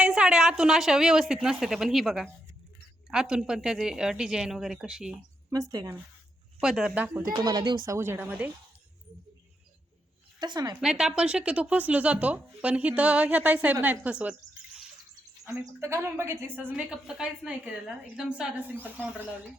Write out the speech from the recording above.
साड्या आतून अशा व्यवस्थित नसते ते, पण ही बघा, आतून पण त्याचे डिझाईन वगैरे कशी आहे. मस्त आहे का नाही? पदर दाखवते तुम्हाला दिवसा उजेडामध्ये. तसं नाही. नाही तर आपण शक्यतो फसलो जातो, पण हिथं ह्या ताईसाहेब नाहीत फसवत. आम्ही फक्त घालून बघितली सहज, मेकअप तर काहीच नाही केलेला, एकदम साधा सिंपल पावडर लावली.